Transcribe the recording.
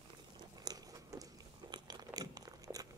(no speech)